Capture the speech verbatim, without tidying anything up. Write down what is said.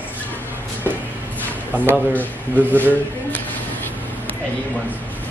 Another visitor.